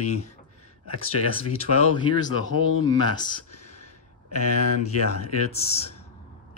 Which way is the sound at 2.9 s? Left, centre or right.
Centre.